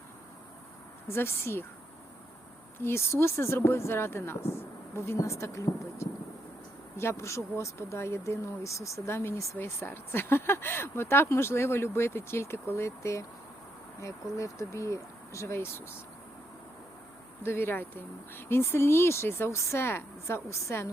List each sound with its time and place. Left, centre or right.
1.0 s speech: left
2.7 s speech: left
17.4 s speech: left